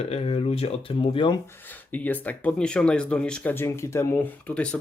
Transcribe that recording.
Ludzie o tym mówią. I jest tak, podniesiona jest doniczka, dzięki temu tutaj sobie.